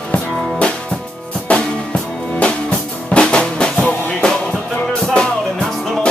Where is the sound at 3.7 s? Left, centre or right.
Left.